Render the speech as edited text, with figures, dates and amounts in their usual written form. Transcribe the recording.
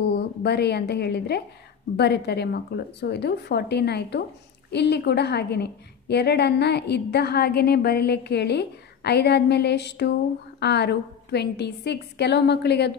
ಬರೆ ಅಂತ ಹೇಳಿದರೆ ಬರೀತಾರೆ ಮಕ್ಕಳು. ಸೊ ಇದು 14 ಆಯಿತು. ಇಲ್ಲಿ ಕೂಡ ಹಾಗೆಯೇ ಎರಡನ್ನು ಇದ್ದ ಹಾಗೆಯೇ ಬರೀಲಿಕ್ಕೆ ಹೇಳಿ. ಐದಾದಮೇಲೆ ಎಷ್ಟು? 6, 26. ಕೆಲವು ಮಕ್ಕಳಿಗೆ ಅದು.